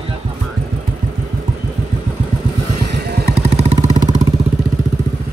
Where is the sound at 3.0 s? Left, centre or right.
Right.